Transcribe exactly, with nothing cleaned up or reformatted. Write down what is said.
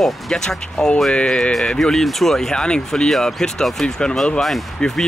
Ja tak. Og øh, vi var lige en tur i Herning for lige at pitstop, fordi vi skulle have noget mad på vejen. Vi er forbi.